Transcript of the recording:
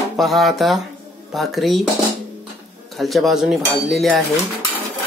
पहा, आता भाकरी खालच्या बाजूने भाजलेली आहे.